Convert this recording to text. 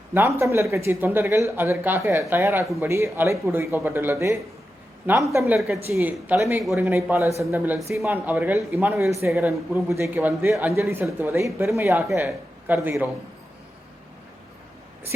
நாம் தமிழர் கட்சி தொண்டர்கள் அதற்காக தயாராகும்படி அழைப்பு விடுக்கப்பட்டுள்ளது. நாம் தமிழர் கட்சி தலைமை ஒருங்கிணைப்பாளர் செந்தமிழன் சீமான் அவர்கள் இமானுவேல் சேகரன் குரு பூஜைக்கு வந்து அஞ்சலி செலுத்துவதை பெருமையாக கருதுகிறோம்.